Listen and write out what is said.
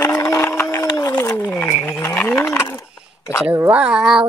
तो चलो वाह।